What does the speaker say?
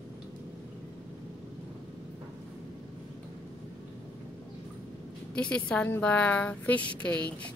This is Sanbar fish cage.